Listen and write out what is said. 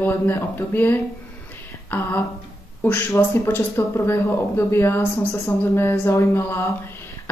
Volebné obdobie. A už vlastne počas toho prvého obdobia som sa samozrejme zaujímala.